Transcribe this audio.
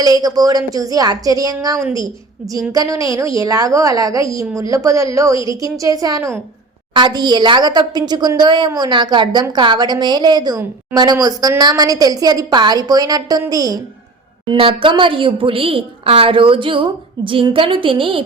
లేకపోవడం చూసి ఆశ్చర్యంగా ఉంది. జింకను నేను ఎలాగో అలాగా ఈ ముళ్ళ పొదల్లో ఇరికించేశాను. అది ఎలాగ తప్పించుకుందో ఏమో, నాకు అర్థం కావడమే లేదు. మనం వస్తున్నామని తెలిసి అది పారిపోయినట్టుంది. నక్క మరియు పులి ఆ రోజు జింకను తిని.